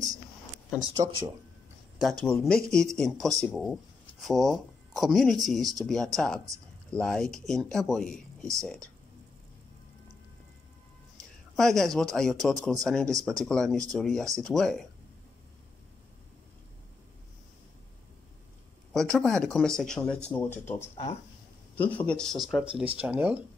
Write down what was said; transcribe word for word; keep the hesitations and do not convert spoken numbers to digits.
And structure that will make it impossible for communities to be attacked like in Ebonyi, he said. Alright guys, what are your thoughts concerning this particular news story as it were? Well, drop by the comment section, let us know what your thoughts are. Don't forget to subscribe to this channel.